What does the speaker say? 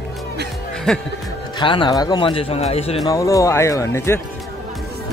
थाहा नभएको मान्छेसँग यसरी नौलो आयो भने चाहिँ।